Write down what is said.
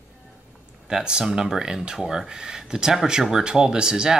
That's some number in torr. The temperature we're told this is at